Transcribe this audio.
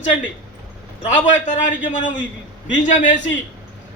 రాబోయే తరానికి మనం బీజం వేసి.